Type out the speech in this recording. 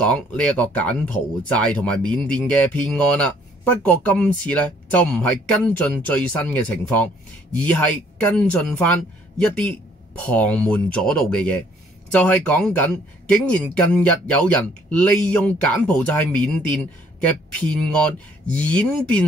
講呢一個柬埔寨同埋緬甸嘅騙案啦。不過今次呢，就唔係跟進最新嘅情況，而係跟進翻一啲旁門左道嘅嘢，就係講緊竟然近日有人利用柬埔寨緬甸嘅騙案演變。